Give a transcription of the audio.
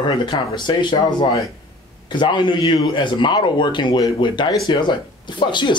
Heard the conversation, I was like, because I only knew you as a model working with Dicey. I was like, the fuck, she a